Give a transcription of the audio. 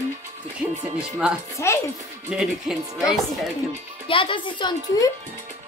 Du kennst ja nicht mal. Safe. Nee, du kennst Race Falcon. Ja, das ist so ein Typ.